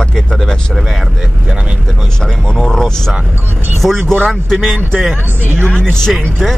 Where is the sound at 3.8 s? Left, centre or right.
Centre.